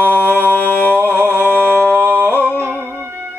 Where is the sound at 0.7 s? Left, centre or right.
Right.